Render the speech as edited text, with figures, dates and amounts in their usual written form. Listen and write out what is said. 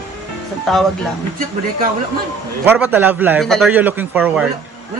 Isang tawag lang. Check ba ka? Wala man. What about the love life? What are you looking forward?